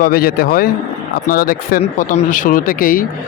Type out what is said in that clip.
যেতে হয়। আপনারা দেখছেন প্রথম শুরু থেকেই।